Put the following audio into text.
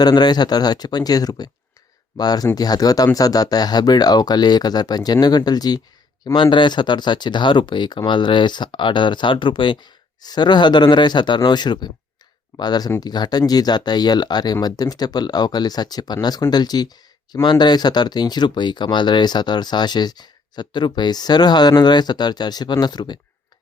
दर आहे 7745 रुपये. बाजार समिती हदगाव तामसा जात आहे हायब्रिड अवकाले 1095 क्विंटलची. किमान दर आहे 7710 रुपये, कमाल दर आहे 8060 रुपये, सर्वसाधारण दर आहे 7900 रुपये. बाजार समिती घाटंजी जात आहे LRA मध्यम स्टेपल अवकाली 750 क्विंटलची. किमान दर आहे 7300 रुपये, कमाल दर आहे 7670 रुपये, सर्वसाधारण दर आहे 7450 रुपये.